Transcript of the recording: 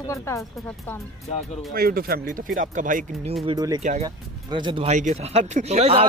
करता है उसके साथ काम। क्या करूँ मैं यूट्यूब फैमिली, तो फिर आपका भाई एक न्यू वीडियो लेके आ गया रजत भाई के साथ। तो।